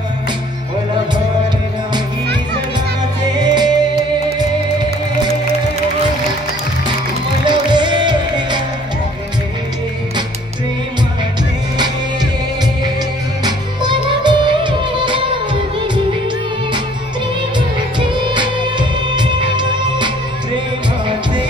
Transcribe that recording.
मला भान नाही जगाचे, मला वेड लागले प्रेमाचे. मला वेड लागले प्रेमाचे. प्रेमाचे.